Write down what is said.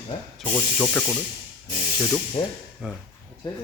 네? 저거 옆에 거는? 쟤도? 네? 네. 쟤도.